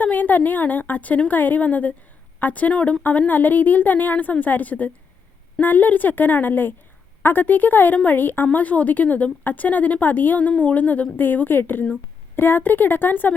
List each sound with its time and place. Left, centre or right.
0.0 s a woman's voice: left